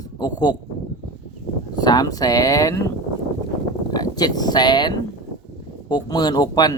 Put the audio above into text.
66 300,000 766,000.